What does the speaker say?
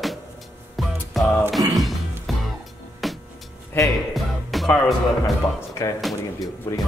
Hey, car was 1,100 bucks, okay? What are you gonna do? What are you gonna